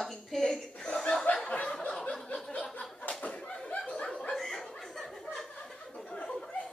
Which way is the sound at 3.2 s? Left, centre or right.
Left.